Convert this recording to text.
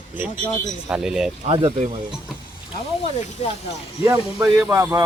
Plate झालेले आहेत. आज जातोय मध्ये या मुंबई ये.